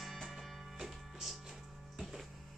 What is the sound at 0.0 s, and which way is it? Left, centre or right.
Music, centre.